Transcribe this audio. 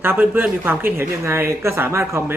ถ้าเพื่อนๆมีความคิดเห็นยังไงก็สามารถคอมเมนต์